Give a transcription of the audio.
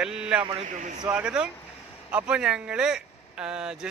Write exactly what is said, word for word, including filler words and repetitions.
എല്ലാ മണിക്കൂർക്കും സ്വാഗതം. അപ്പോൾ ഞങ്ങള്.